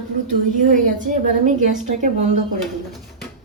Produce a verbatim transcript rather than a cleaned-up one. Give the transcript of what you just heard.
পুরো তৈরি হয়ে গেছে। এবার আমি গ্যাসটাকে বন্ধ করে দিলাম।